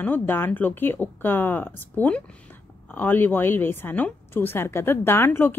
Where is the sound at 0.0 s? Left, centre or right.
Left.